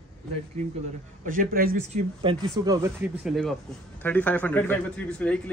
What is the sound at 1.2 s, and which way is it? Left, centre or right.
Speech, right.